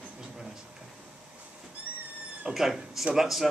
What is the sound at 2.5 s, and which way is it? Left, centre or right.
Speech, centre.